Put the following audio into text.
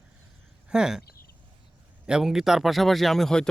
হ্যাঁ, এবং কি তার পাশাপাশি আমি হয়তো।